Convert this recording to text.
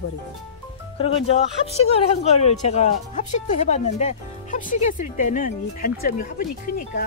버리고. 그리고 이제 합식을 한 거를 제가 합식도 해봤는데, 합식했을 때는 이 단점이 화분이 크니까.